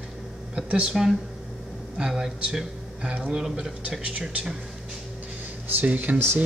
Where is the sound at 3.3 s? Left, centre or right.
Centre.